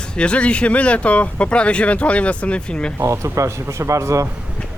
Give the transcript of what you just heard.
Jeżeli się mylę, to poprawię się ewentualnie w następnym filmie. O, tu proszę, proszę bardzo.